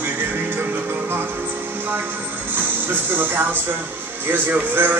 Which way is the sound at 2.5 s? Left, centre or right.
Right.